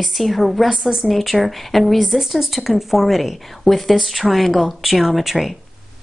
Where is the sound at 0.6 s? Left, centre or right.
Centre.